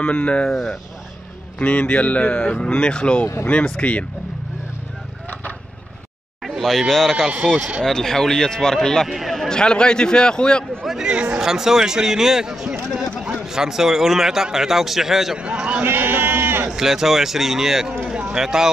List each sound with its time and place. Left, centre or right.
0.0 s speech: left
0.5 s speech: centre
1.6 s speech: left
6.4 s speech: centre
7.3 s a man's voice: right
7.8 s speech: centre
9.0 s speech: centre
9.5 s speech: centre
10.9 s a man's voice: centre
15.3 s a man's voice: centre
15.8 s sheep: right
16.6 s a man's voice: centre